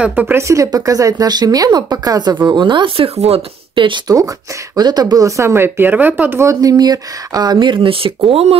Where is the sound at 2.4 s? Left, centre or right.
Right.